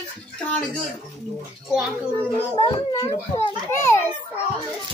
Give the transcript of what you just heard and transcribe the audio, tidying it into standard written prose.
Kind of good guacamole.